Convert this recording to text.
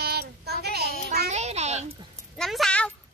Con cái đèn. Con cái đèn. Năm sau.